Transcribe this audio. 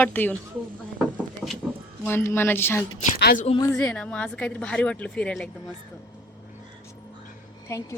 वाटतं येऊन? खूप भारी वाटतंय. मनाची शांती. आज वुमन्स डे ना, मग आज काहीतरी भारी वाटलं फिरायला एकदम मस्त. Thank you.